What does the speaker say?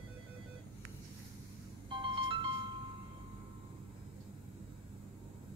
(no speech)